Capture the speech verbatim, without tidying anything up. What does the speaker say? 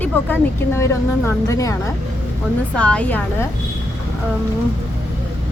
പൊക്കാൻ നിൽക്കുന്നവരൊന്ന് നന്ദനയാണ്, ഒന്ന് സായിയാണ്. ഉം,